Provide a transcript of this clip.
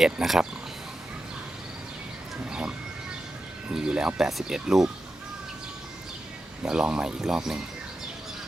นะครับ มีอยู่แล้ว 81 รูป เดี๋ยวลองใหม่อีกรอบหนึ่ง